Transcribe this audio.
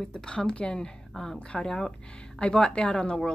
With the pumpkin cutout. I bought that on the World.